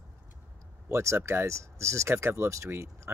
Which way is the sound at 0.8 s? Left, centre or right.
Right.